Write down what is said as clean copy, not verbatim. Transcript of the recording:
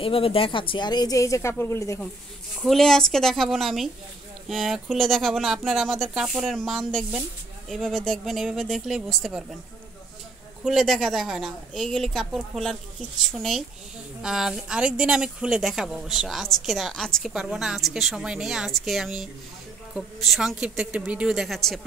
এভাবে দেখাচ্ছি। আর এই যে কাপড়গুলি দেখুন, খুলে আজকে দেখাবো না আমি, খুলে দেখাবো না। আপনারা আমাদের কাপড়ের মান দেখবেন, এভাবে দেখবেন, এভাবে দেখলেই বুঝতে পারবেন। খুলে দেখা হয় না, এইগুলি কাপড় খোলার কিচ্ছু নেই। আর আরেকদিন আমি খুলে দেখাবো অবশ্য, আজকে পারবো না, আজকে সময় নেই। আজকে আমি খুব সংক্ষিপ্ত একটা ভিডিও দেখাচ্ছি।